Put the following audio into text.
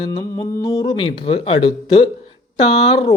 നിന്നും 300 മീറ്റർ അടുത്ത് ടാർ.